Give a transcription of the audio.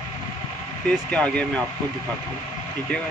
फिर इसके आगे मैं आपको दिखाता हूँ, ठीक है।